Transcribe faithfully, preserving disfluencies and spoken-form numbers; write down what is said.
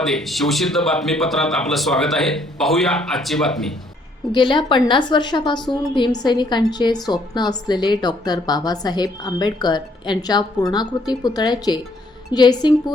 शिवसिद्ध बातमीपत्रात आपलं स्वागत आहे. पाहूया आजची बातमी. गेल्या पन्नास वर्षापासून भीमसैनिकांचे स्वप्न असलेले डॉक्टर बाबासाहेब आंबेडकर यांच्या पूर्णाकृती पुतळ्याचे जयसिंगपूर.